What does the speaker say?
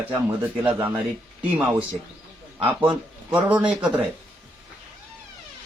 मदतीला जाणारी टीम आवश्यक आहे. आपण करोडोने एकत्र आहेत.